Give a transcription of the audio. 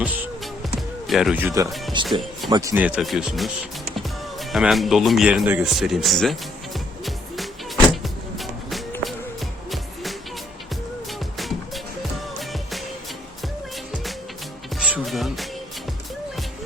Diğer ucu da işte makineye takıyorsunuz. Hemen dolum yerini de göstereyim size. Şuradan.